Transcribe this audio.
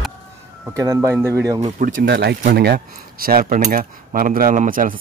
Okay நண்பா, இந்த video உங்களுக்கு பிடிச்சிருந்தா லைக் பண்ணுங்கள், ஷேர் பண்ணுங்கள், மறந்துடாம நம்ம சேனல்.